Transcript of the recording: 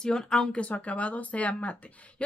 Aunque su acabado sea mate. Yo